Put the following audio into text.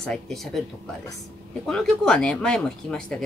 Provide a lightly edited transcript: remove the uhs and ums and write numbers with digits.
さいって喋るとこからです。で、この曲はね、前も弾きましたけ